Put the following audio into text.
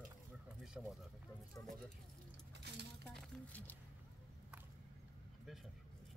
میسه مادر، میسه مادر. بشن.